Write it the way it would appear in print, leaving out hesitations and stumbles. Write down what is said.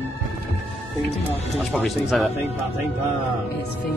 Theme park, I probably shouldn't say that. Theme park, theme park. It's theme.